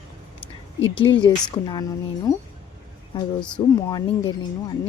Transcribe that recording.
ఇడ్లీలు చేసుకున్నాను నేను ఆ రోజు మార్నింగే. నేను అన్నీ.